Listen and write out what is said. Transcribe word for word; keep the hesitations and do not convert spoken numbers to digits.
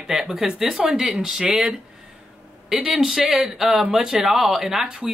That because this one didn't shed. It didn't shed uh, much at all, and I tweezed.